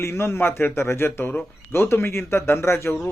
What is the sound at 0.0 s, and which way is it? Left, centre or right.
A man's voice, left.